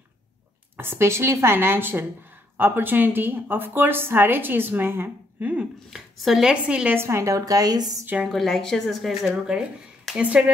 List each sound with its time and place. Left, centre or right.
0.7 s a woman's voice: right
5.9 s speech: centre
6.5 s a woman's voice: centre
7.0 s speech: right
8.3 s speech: centre
10.1 s a woman's voice: centre